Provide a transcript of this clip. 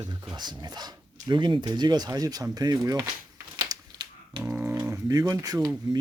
될 것 같습니다. 여기는 대지가 43평이고요. 미건축.